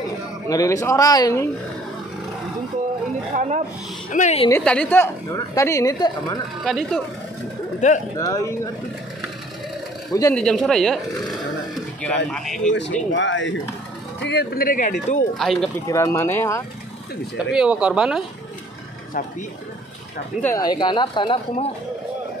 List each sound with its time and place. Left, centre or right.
0.5 s a woman's voice: centre
3.3 s speech: right
4.1 s a woman's voice: left
4.5 s a woman's voice: centre
6.6 s speech: centre
7.8 s a woman's voice: left
8.2 s a woman's voice: centre
10.1 s speech: centre
13.1 s speech: left
15.3 s speech: centre
15.9 s a woman's voice: centre
17.5 s speech: centre
20.4 s a woman's voice: centre